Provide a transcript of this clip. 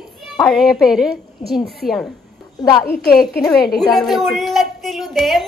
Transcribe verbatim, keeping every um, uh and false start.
പഴയ പേര് ജിൻസിയാണ്. ഇതാ ഈ കേക്കിന് വേണ്ടിയിട്ടാണ്. ഉള്ളത്തിൽ.